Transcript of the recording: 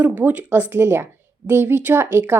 चतुर्भुज असलेल्या देवीच्या एका.